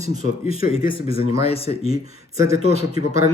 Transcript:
700. І все, і ти собі займаєшся. І це для того, щоб типу, паралельно.